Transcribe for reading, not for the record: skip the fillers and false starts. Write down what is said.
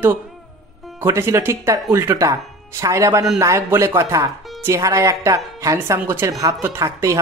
ঘটেছিল ঠিক তার উল্টোটা। সায়রা বানুর নায়ক বলে কথা, চেহারায় একটা হ্যান্ডসাম গোছের ভাব তো থাকতেই।